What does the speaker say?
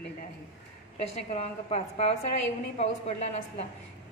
आहे. प्रश्न क्रमांक 5, पावसाळा येऊनही पाऊस पडला नसला.